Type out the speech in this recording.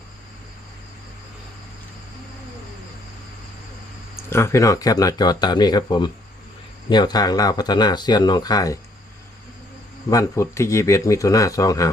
อ่ะพี่น้องแคปหน้าจอตามนี้ครับผม แนวทางลาวพัฒนาเซียนหนองคาย วันพุธที่21มิถุนายน